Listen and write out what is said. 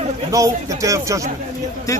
know the day of judgment. Did